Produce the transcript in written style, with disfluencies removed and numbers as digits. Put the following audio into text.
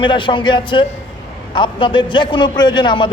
সঙ্গে আছে। আপনাদের যে কোনো প্রয়োজন আমাদের।